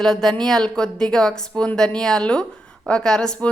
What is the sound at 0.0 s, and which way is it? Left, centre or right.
A woman's voice, centre.